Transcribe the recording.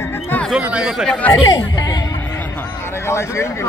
Okay.